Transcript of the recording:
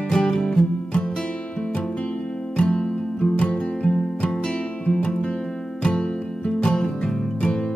(no speech)